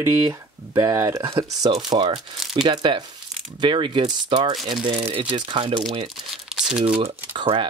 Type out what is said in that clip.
Bad so far. We got that very good start, and then it just kind of went to crap.